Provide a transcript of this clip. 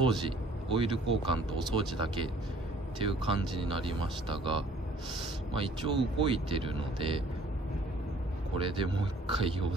掃除、オイル交換とお掃除だけっていう感じになりましたが、まあ一応動いてるので、これでもう一回様